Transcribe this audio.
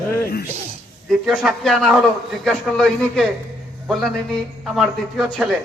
দ্বিতীয় সাক্ষী আনা হলো, জিজ্ঞেস করলো ইনি কে? বললেন ইনি আমার দ্বিতীয় ছেলে।